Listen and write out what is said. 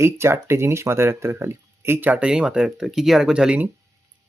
এই চারটে জিনিস মাথায় রাখতে হবে খালি, এই চারটে জিনিস মাথায় রাখতে হবে। কী কী আরেকবার ঝালিয়ে নিই।